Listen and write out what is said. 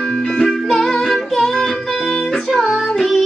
Man came named Charlie.